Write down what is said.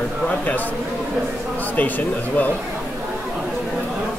Broadcast station as well.